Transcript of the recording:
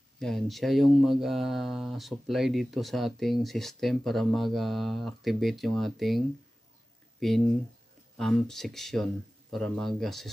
Yan, siya yung mag-supply dito sa ating system para mag-activate yung ating pin amp section para mag